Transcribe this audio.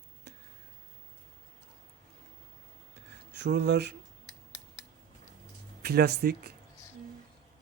Şuralar plastik.